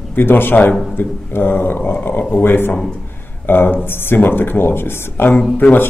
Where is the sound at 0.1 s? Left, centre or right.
Left.